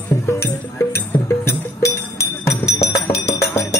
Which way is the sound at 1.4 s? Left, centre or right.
Left.